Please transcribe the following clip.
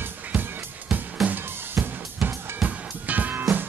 (no speech)